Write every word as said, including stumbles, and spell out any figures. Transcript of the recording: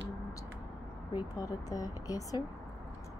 And repotted the Acer.